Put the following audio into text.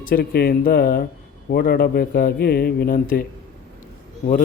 ಎಚ್ಚರಿಕೆಯಿಂದ ಓಡಾಡಬೇಕಾಗಿ ವಿನಂತಿ.